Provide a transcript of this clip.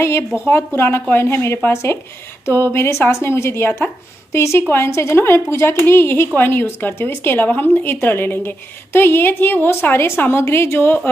ये बहुत पुराना कॉइन है मेरे पास एक, तो मेरे सास ने मुझे दिया था। तो इसी कॉइन से जो ना मैं पूजा के लिए यही कॉइन यूज़ करती हूँ। इसके अलावा हम इत्र ले लेंगे। तो ये थी वो सारे सामग्री जो